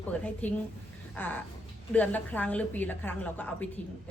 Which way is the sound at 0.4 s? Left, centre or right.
Centre.